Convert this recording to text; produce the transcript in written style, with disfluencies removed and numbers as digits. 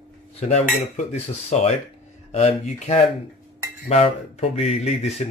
So now we're going to put this aside. You can probably leave this in